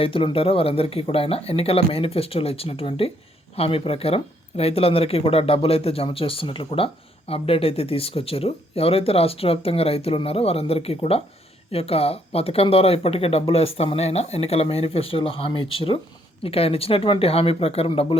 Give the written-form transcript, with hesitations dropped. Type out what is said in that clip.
రైతులు ఉంటారో వారందరికీ కూడా ఆయన ఎన్నికల మేనిఫెస్టోలో ఇచ్చినటువంటి హామీ ప్రకారం రైతులందరికీ కూడా డబ్బులు అయితే జమ చేస్తున్నట్లు కూడా అప్డేట్ అయితే తీసుకొచ్చారు. ఎవరైతే రాష్ట్ర వ్యాప్తంగా రైతులు ఉన్నారో వారందరికీ కూడా ఈ యొక్క పథకం ద్వారా ఇప్పటికే డబ్బులు వేస్తామని ఆయన ఎన్నికల మేనిఫెస్టోలో హామీ ఇచ్చారు. ఇక ఆయన ఇచ్చినటువంటి హామీ ప్రకారం డబ్బులు.